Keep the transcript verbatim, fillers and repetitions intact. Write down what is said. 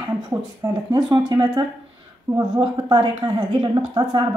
نفوت على اثنين سنتيمتر ونروح بالطريقة هذه للنقطة تاع.